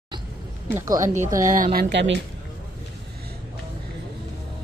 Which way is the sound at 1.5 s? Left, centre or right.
Right.